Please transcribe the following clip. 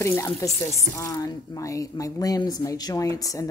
Putting the emphasis on my limbs, my joints, and